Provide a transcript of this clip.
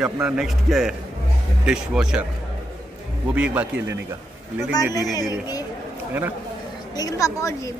अपना नेक्स्ट क्या है? डिश वॉशर, वो भी एक बाकी है लेने का, ले लेंगे धीरे धीरे, है ना। लेकिन पापा और।